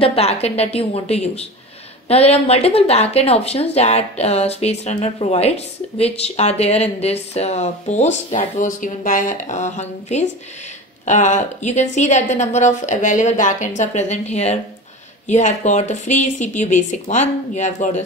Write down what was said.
The backend that you want to use. Now there are multiple backend options that SpaceRunner provides, which are there in this post that was given by Hugging Face. You can see that the number of available backends are present here. You have got the free CPU basic one, you have got the